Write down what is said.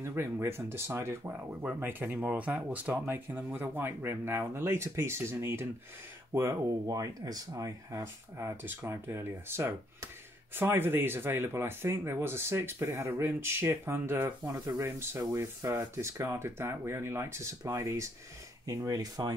The rim with, and decided, well, we won't make any more of that, we'll start making them with a white rim now. And the later pieces in Eadon were all white, as I have described earlier. So 5 of these available, I think. There was a 6, but it had a rim chip under one of the rims, so we've discarded that. We only like to supply these in really fine